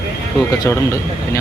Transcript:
പൂക്കച്ചവടമുണ്ട്. പിന്നെ.